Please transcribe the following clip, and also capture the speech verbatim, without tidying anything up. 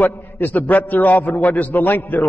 What is the breadth thereof and what is the length thereof?